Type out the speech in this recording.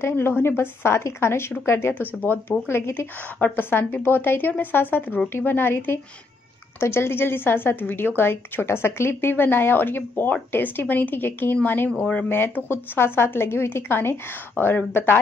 इन लोगों ने बस साथ ही खाना शुरू कर दिया, तो उसे बहुत भूख लगी थी और पसंद भी बहुत आई थी। और मैं साथ साथ रोटी बना रही थी, तो जल्दी जल्दी साथ साथ वीडियो का एक छोटा सा क्लिप भी बनाया और ये बहुत टेस्टी बनी थी, यकीन माने। और मैं तो खुद साथ साथ लगी हुई थी खाने और बता।